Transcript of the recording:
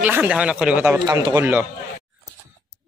এগলাখান দেখা না করে ফটাফট কামটো করলো।